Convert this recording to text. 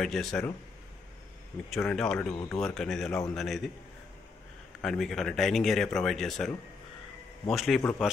చేశారు. మీకు చూడండి, already wood work అనేది ఎలా ఉందనేది. అండ్ మీకు ఇక్కడ dining area provide చేశారు. మోస్ట్లీ ఇప్పుడు.